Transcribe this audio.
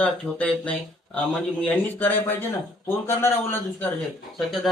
ठेवता येत नाही. म्हणजे मग यांनीच करायला पाहिजे ना. कोण करणार आहे ओला दुष्काळ जाहीर? सत्ताधारी.